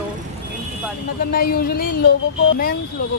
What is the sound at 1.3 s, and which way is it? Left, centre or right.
Speech, left.